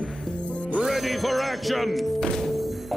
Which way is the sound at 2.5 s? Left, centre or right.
Centre.